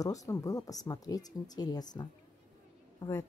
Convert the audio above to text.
Взрослым было посмотреть интересно. В